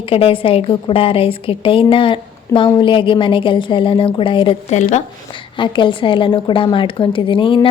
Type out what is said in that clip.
ಈ ಕಡೆ ಸೈಡ್ಗೂ ಕೂಡ ರೈಸ್ ಕಿಟ್ಟೆ. ಇನ್ನು ಮಾಮೂಲಿಯಾಗಿ ಮನೆ ಕೆಲಸ ಎಲ್ಲನೂ ಕೂಡ ಇರುತ್ತೆ ಅಲ್ವಾ, ಆ ಕೆಲಸ ಎಲ್ಲನೂ ಕೂಡ ಮಾಡ್ಕೊತಿದ್ದೀನಿ. ಇನ್ನು.